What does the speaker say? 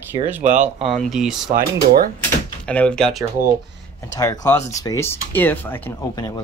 Here as well on the sliding door. And then we've got your whole entire closet space, if I can open it with